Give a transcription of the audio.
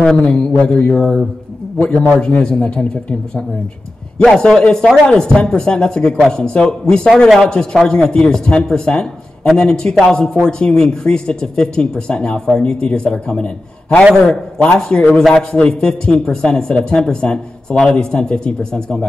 Determining whether what your margin is in that 10 to 15% range? Yeah, so it started out as 10%. That's a good question. So we started out just charging our theaters 10%, and then in 2014, we increased it to 15% now for our new theaters that are coming in. However, last year it was actually 15% instead of 10%, so a lot of these 10, 15% going back.